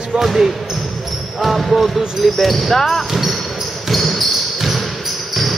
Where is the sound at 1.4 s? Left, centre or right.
Centre.